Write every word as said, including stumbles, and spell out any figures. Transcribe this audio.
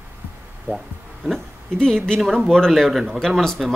Yeah. అవునా? ఇది దీన్ని మనం బోర్డర్ లేఅవుట్ అంటాం. ఒకవేళ మనం.